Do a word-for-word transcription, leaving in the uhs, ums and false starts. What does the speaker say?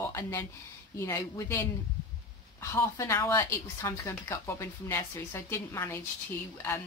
And then, you know, within half an hour it was time to go and pick up Robin from nursery, so I didn't manage to um,